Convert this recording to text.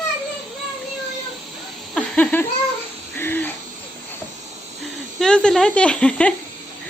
Yavuz Ali hadi.